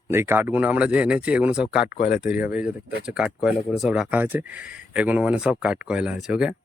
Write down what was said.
এই কাঠগুলো আমরা যে এনেছি এগুলো সব কাঠ কয়লা তৈরি হবে। এই যে দেখতে পাচ্ছ কাঠ কয়লা করে সব রাখা আছে, এগুলো মানে সব কাঠ কয়লা আছে, ওকে।